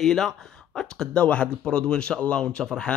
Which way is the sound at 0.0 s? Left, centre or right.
Centre.